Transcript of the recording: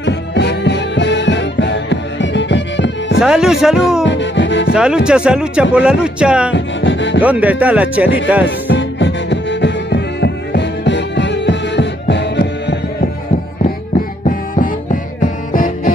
Salud, salud. Salucha, salucha por la lucha. ¿Dónde están las chelitas?